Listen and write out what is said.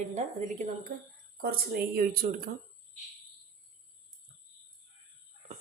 അതിലേക്ക് നമുക്ക് കുറച്ച് നെയ്യ് ഒഴിച്ചു കൊടുക്കാം.